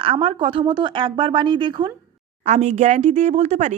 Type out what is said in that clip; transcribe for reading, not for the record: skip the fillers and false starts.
আমার কথা মতো একবার বানিয়ে দেখুন, আমি গ্যারান্টি দিয়ে বলতে পারি।